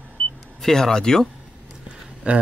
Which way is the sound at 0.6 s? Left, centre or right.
Centre.